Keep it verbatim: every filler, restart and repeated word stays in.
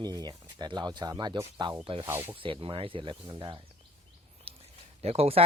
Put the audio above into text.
มีอ่ะแต่เราสามารถยกเตาไปเผาพวกเศษไม้เศษอะไรพวกนั้นได้ เดี๋ยวโครงสร้าง